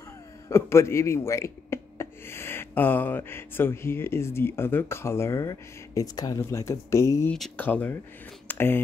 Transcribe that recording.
But anyway, so here is the other color. It's kind of like a beige color. And